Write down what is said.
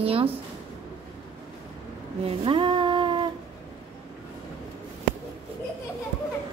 Niños. Miren, ah.